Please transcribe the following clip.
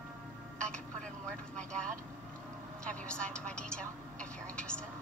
I could put in a word with my dad. Have you assigned to my detail, if you're interested.